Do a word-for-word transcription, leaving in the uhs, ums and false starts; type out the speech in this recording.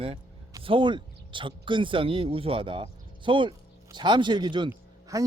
서울 접근성이 우수하다. 서울 잠실 기준 한